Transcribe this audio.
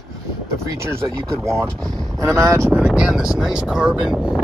The features that you could want and imagine. And again, this nice carbon